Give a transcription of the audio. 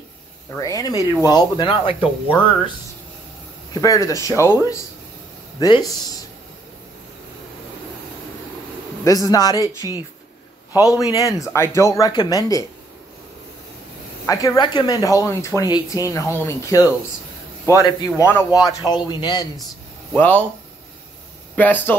They're animated well, but they're not like the worst compared to the shows. This is not it, Chief. Halloween Ends, I don't recommend it. I could recommend Halloween 2018 and Halloween Kills, but if you want to watch Halloween Ends, well, best of